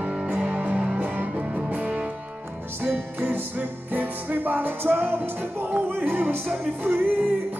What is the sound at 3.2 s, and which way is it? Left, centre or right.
Music, right.